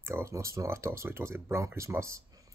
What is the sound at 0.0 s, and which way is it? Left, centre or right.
Speech, right.